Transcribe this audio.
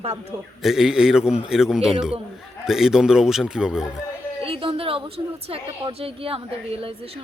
বাধ্য। এইরকম দ্বন্দ্ব। এরকম। তো এই দ্বন্দ্বের অবসান কিভাবে হবে? এই দ্বন্দ্বের অবসান হচ্ছে একটা পর্যায়ে গিয়ে আমাদের রিয়েলাইজেশন।